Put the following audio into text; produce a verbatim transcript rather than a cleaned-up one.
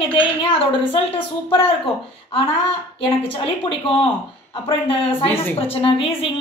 தேய்ங்க, அதோட ரிசல்ட்டு சூப்பராக இருக்கும். ஆனால் எனக்கு சளி பிடிக்கும், அப்புறம் இந்த சைனஸ் பிரச்சனை, வீசிங்.